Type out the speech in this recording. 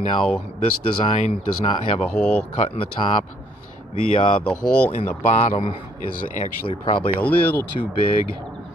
Now, this design does not have a hole cut in the top. The hole in the bottom is actually probably a little too big.